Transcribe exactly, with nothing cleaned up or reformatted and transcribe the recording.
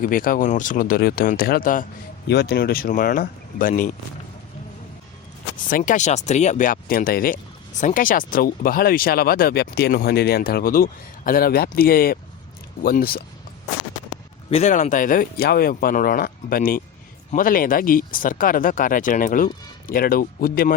ಬೇಕಾಗುವ ನೋಟ್ಸ್ಗಳು ದೊರೆಯುತ್ತವೆ ಅಂತ ಹೇಳ್ತಾ ಇವತ್ತಿನ ವಿಡಿಯೋ ಶುರು ಮಾಡೋಣ ಬನ್ನಿ. ಸಂಖ್ಯಾಶಾಸ್ತ್ರೀಯ ವ್ಯಾಪ್ತಿ ಅಂತ ಇದೆ. ಸಂಖ್ಯಾಶಾಸ್ತ್ರವು ಬಹಳ ವಿಶಾಲವಾದ ವ್ಯಾಪ್ತಿಯನ್ನು ಹೊಂದಿದೆ ಅಂತ ಹೇಳ್ಬೋದು. ಅದರ ವ್ಯಾಪ್ತಿಗೆ ಒಂದು ಸ ವಿಧಗಳಂತ ಇದ್ದಾವೆ. ಯಾವ್ಯಾವಪ್ಪ ನೋಡೋಣ ಬನ್ನಿ. ಮೊದಲನೆಯದಾಗಿ ಸರ್ಕಾರದ ಕಾರ್ಯಾಚರಣೆಗಳು, ಎರಡು ಉದ್ಯಮ.